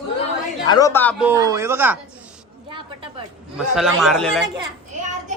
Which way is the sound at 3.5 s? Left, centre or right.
Centre.